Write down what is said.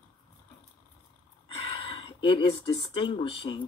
It is distinguishing.